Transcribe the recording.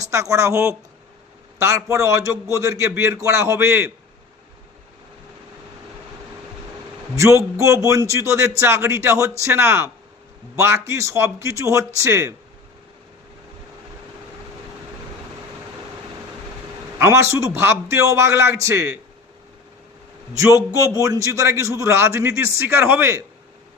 করা হোক, তারপরে অযোগ্যদেরকে বের করা হবে। যোগ্য বঞ্চিতদের চাকরিটা হচ্ছে না, বাকি সব কিছু হচ্ছে। আমার শুধু ভাবতে অবাক লাগছে, যোগ্য বঞ্চিতরা কি শুধু রাজনীতির শিকার হবে?